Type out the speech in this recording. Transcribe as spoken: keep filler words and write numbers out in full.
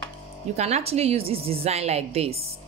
You can actually use this design like this.